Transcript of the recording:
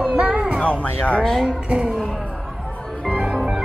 Oh my gosh.